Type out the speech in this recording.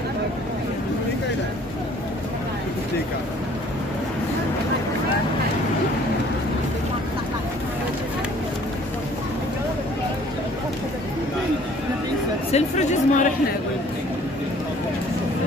سلفرجز ما رحنا. أقول.